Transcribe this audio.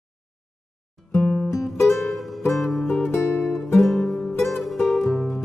(no speech)